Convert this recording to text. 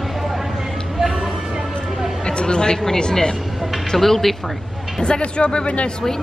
It's a little different, isn't it? It's a little different. It's like a strawberry with no sweetness.